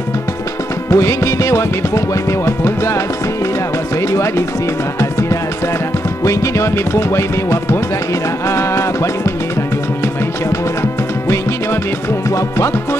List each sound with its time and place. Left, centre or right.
0.8 s music: left
4.1 s music: left
6.2 s music: left
10.8 s music: left